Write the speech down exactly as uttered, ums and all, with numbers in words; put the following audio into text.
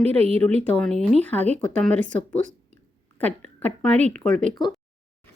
ಈರುಳ್ಳಿ ತೊಗೊಂಡಿದ್ದೀನಿ, ಹಾಗೆ ಕೊತ್ತಂಬರಿ ಸೊಪ್ಪು ಕಟ್ ಕಟ್ ಮಾಡಿ ಇಟ್ಕೊಳ್ಬೇಕು.